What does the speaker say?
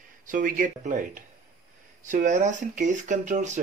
So we get applied. So whereas in case control